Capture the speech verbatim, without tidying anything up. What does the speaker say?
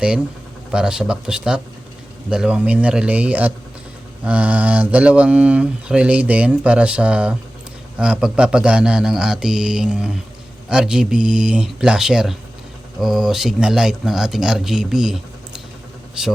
Para sa back to stock, dalawang mini relay at uh, dalawang relay din para sa uh, pagpapagana ng ating R G B flasher o signal light ng ating R G B. So